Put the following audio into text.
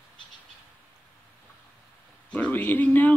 What are we eating now?